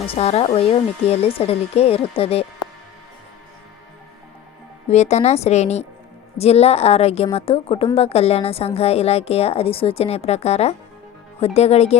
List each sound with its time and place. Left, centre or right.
0.0 s speech: centre
4.9 s a woman's voice: left